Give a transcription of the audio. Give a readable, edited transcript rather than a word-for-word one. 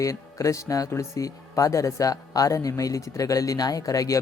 ಕೃಷ್ಣ ತುಳಸಿ, ಪಾದರಸ, ಆರನೇ ಮೈಲಿ ಚಿತ್ರಗಳಲ್ಲಿ ನಾಯಕರಾಗಿ.